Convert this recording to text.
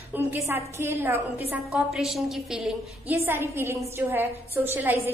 उनके साथ खेलना, उनके साथ कॉपरेशन की फीलिंग, ये सारी फीलिंग्स जो है सोशलाइजेशन।